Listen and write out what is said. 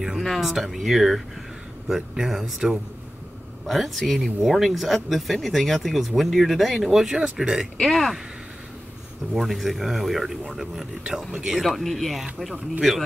You know, this time of year. But yeah, still, I didn't see any warnings. If anything, I think it was windier today than it was yesterday. Yeah. The warnings, like, oh, we already warned them. We don't need to tell them again. We don't need, yeah, we don't need to.